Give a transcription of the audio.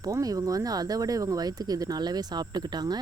இவங்க வந்து அதை விட இவங்க வயிற்றுக்கு இது நல்லாவே சாப்பிட்டுக்கிட்டாங்க.